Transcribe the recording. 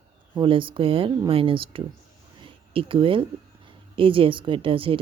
Whole square minus two equal, এই যে স্কোয়ারটা আছে, এটা।